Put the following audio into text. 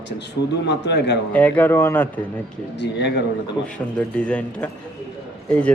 শুধুমাত্র 11 আনা। 11 আনাতে নাকি? জি, 11 আনাতে। খুব সুন্দর ডিজাইনটা। এই যে।